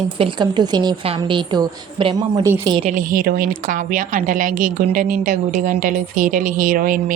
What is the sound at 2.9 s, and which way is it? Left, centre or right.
A woman's voice, right.